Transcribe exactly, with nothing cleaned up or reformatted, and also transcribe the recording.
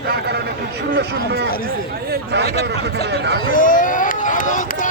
যার কারণে কি শূন্য শূন্য জায়গায় রেখে দিলেন।